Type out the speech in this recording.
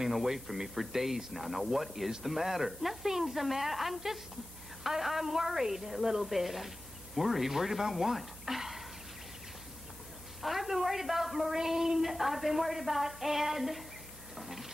Away from me for days now. Now, what is the matter? Nothing's the matter. I'm worried a little bit. Worried? Worried about what? I've been worried about Maureen. I've been worried about Ed.